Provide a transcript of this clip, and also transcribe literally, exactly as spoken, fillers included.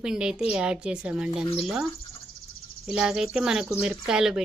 పిండి అయితే యాడ్ చేసామండి అందులో. ఇలాగైతే మనకు మిరపకాయలు.